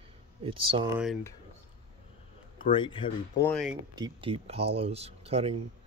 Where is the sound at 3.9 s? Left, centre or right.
Centre.